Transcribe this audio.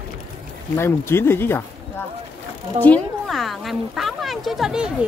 Nay mùng 9 thì chứ nhỉ? Mùng 9 cũng là ngày mùng 8 anh chưa cho đi thì.